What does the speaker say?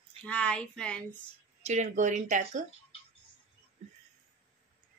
Hi friends, చూడండి గోరింటాకు.